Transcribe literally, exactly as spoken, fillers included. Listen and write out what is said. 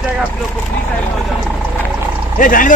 जाएगा आप लोग को, प्लीज साइड में हो जाओ। ए जाने दो।